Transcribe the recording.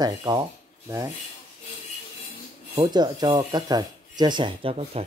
Có đấy, hỗ trợ cho các thầy, chia sẻ cho các thầy.